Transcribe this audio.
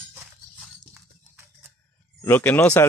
Lo que no salió.